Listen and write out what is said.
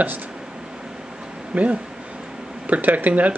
Yeah, protecting that.